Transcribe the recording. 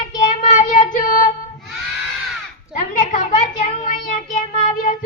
કેમ આવ્યો છું? તમને ખબર છે હું અહીંયા કેમ આવ્યો છું?